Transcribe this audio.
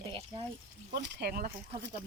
แบกได้ ก้นแข็งแล้วเขาจะ